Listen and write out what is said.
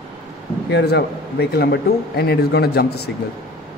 Here is our vehicle number 2, and it is going to jump the signal.